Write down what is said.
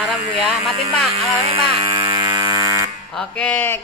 Alarm Bu ya. Matiin Pak, alarmnya Pak. Oke.